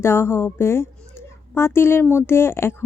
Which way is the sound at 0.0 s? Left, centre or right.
Centre.